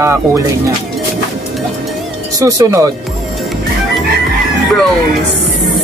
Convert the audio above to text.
Kulay niya. Susunod, Bronze.